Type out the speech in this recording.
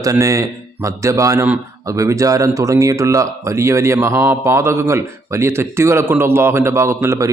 തന്നെ മദ്യപാനം, വ്യഭിചാരം തുടങ്ങിയിട്ടുള്ള വലിയ വലിയ മഹാപാതകങ്ങൾ, വലിയ തെറ്റുകളെ കൊണ്ട് അള്ളാഹുവിന്റെ ഭാഗത്തുനിന്നുള്ള.